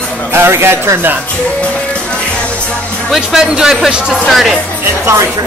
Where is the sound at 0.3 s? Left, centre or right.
Right.